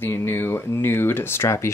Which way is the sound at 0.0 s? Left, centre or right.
Left.